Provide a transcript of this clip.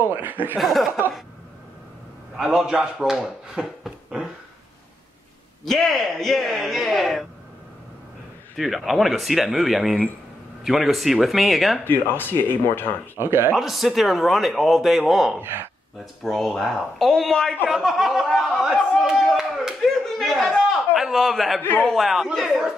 Brolin. I love Josh Brolin. Yeah. Dude, I want to go see that movie. I mean, do you want to go see it with me again? Dude, I'll see it 8 more times. Okay. I'll just sit there and run it all day long. Yeah. Let's brawl out. Oh my God. Let's brawl out. That's so good. Dude, we made that up. I love that. Dude, brawl out. We're the first